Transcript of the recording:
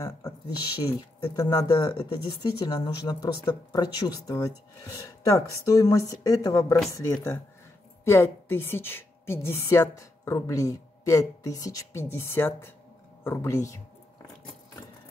От вещей. Это надо, это действительно нужно просто прочувствовать. Так, стоимость этого браслета 5050 рублей. 5050 рублей.